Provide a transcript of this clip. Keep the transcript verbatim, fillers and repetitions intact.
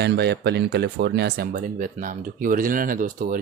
By Apple in California, assemble in Vietnam, जो कि original है दोस्तों।